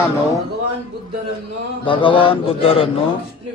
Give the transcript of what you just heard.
ನಾನು ಭಗವಾನ್ ಬುದ್ಧರನ್ನು ಭಗವಾನ್ ಬುದ್ಧರನ್ನು.